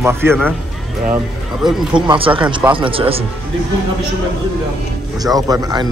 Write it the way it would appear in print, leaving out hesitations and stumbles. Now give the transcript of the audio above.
Nummer 4, ne? Ja. Ab irgendeinem Punkt macht es gar keinen Spaß mehr zu essen. Den Punkt habe ich schon beim dritten gehabt. Ich auch beim